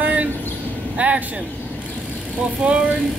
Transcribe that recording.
Action. Pull forward.